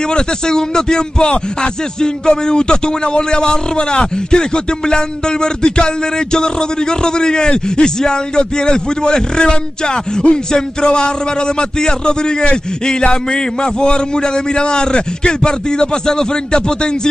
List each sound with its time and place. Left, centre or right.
0.1 s a man's voice: left
10.2 s speech: left
10.8 s a man's voice: left